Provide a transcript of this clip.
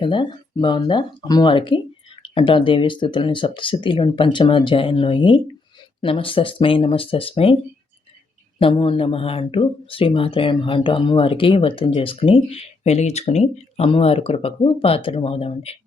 కదా, బాగుందా? అమ్మవారికి అంటే దేవీ స్తుతులని సప్తశతిలోని పంచమాధ్యాయంలో నమస్తస్మై నమస్తస్మై నమో నమః అంటూ శ్రీమాత్రే నమః అంటూ అమ్మవారికి వ్రతం చేసుకుని వెలిగించుకుని అమ్మవారి కృపకు పాత్రమవుదామండి.